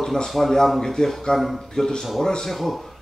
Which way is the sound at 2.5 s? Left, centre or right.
Centre.